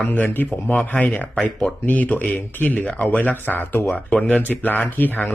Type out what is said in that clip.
ำเงินที่ผมมอบให้เนี่ยไปปลดหนี้ตัวเองที่เหลือเอาไว้รักษาตัว ส่วนเงิน 10 ล้านที่ทาง